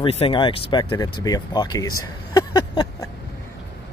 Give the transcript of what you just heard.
Everything I expected it to be of Buc-ee's.